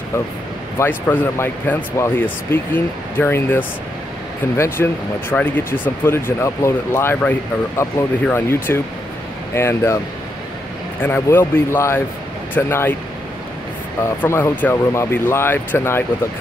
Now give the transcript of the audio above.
Of Vice President Mike Pence while he is speaking during this convention. I'm going to try to get you some footage and upload it live right, or upload it here on YouTube. And I will be live tonight from my hotel room. I'll be live tonight with a